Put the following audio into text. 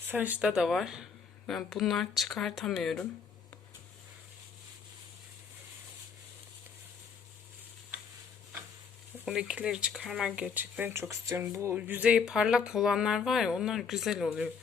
Saçta da var. Yani bunlar çıkartamıyorum. O lekeleri çıkarmak gerçekten çok istiyorum. Bu yüzeyi parlak olanlar var ya, onlar güzel oluyor.